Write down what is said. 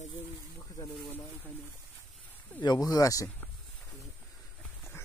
जों बोखोजानाय नङाना ओंखायनो। बेयावबो होआसै।